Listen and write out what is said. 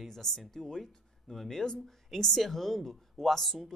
a 108, não é mesmo? Encerrando o assunto.